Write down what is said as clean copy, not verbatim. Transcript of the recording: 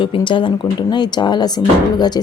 చూపించాలనుకుంటున్నా. ఇది చాలా సింపుల్గా.